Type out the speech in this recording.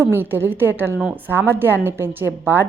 మీ తెలివితేటలను, సామర్థ్యాన్ని పెంచే బాధ్యత.